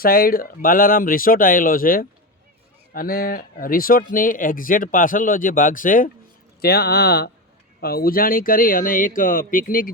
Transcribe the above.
Side Balaram resort આવેલો છે અને રિસોર્ટની એક્ઝેક્ટ પાછળનો જે ભાગ છે ત્યાં આ ઉજાણી કરી અને એક પિકનિક.